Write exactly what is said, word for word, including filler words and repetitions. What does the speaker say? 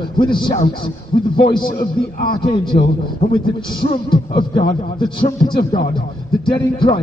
With a shout, with the voice of the archangel, and with the trump of God, the trumpet of God, the dead in Christ.